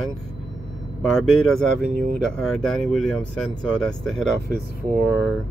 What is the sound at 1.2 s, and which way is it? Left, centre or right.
Speech, centre.